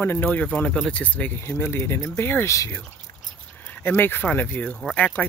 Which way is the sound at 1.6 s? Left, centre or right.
Left.